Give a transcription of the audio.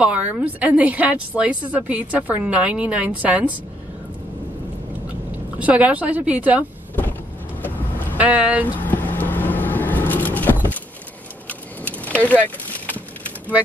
Farms, and they had slices of pizza for 99 cents. So I got a slice of pizza, and here's Rick. Rick.